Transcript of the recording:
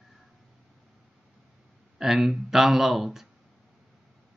And download.